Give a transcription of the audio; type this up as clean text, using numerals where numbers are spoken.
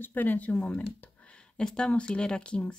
Espérense un momento. Estamos hilera 15.